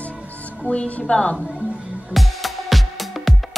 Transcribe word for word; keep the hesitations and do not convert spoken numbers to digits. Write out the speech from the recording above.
Squeeze your bum.